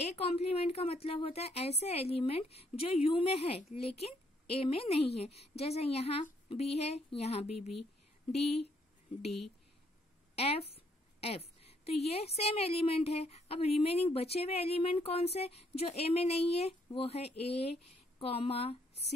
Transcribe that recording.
A complement का मतलब होता है ऐसे एलिमेंट जो यू में है लेकिन ए में नहीं है। जैसे यहाँ बी है, यहाँ B B, D D, F F, तो ये सेम एलिमेंट है। अब रिमेनिंग बचे हुए एलिमेंट कौन से जो ए में नहीं है, वो है ए कॉमा।